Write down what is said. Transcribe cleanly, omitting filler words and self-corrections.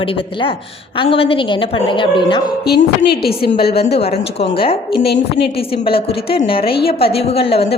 வடிவத்தில் அங்கே வந்து நீங்கள் என்ன பண்ணுறீங்க அப்படின்னா இன்ஃபினிட்டி சிம்பிள் வந்து வரைஞ்சிக்கோங்க. இந்த இன்ஃபினிட்டி சிம்பிளை குறித்து நிறைய பதிவுகளில் வந்து